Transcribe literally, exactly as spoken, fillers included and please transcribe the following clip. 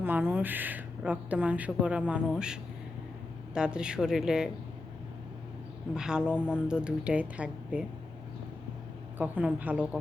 মানুষ, রক্ত মাংস করা মানুষ, তাদের শরীরে ভালো মন্দ দুইটাই থাকবে, কখনো ভালো।